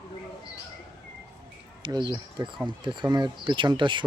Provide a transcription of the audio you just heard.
এই যে পেখমের পেছনটা।